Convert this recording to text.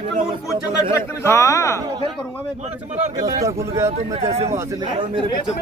हाँ। रास्ता खुल गया तो मैं जैसे वहां से निकला, मेरे पीछे।